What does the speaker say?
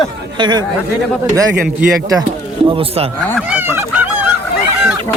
দেখেন কি একটা অবস্থা।